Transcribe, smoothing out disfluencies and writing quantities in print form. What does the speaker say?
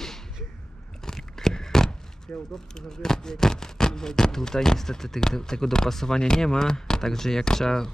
Tutaj niestety tego dopasowania nie ma, także jak trzeba